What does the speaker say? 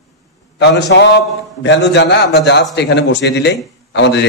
তাহলে সব ভ্যালু জানা, আমরা জাস্ট এখানে বসিয়ে দিলেই আমাদের।